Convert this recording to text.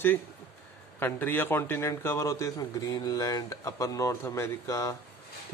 सी country या continent cover होते हैं इसमें? Greenland, upper North America.